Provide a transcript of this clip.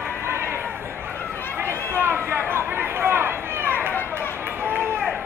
Finish strong, Jackie. Finish strong.